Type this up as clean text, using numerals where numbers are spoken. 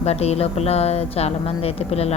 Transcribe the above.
But ఈ లోపల చాలామంది అయితే పిల్లలు.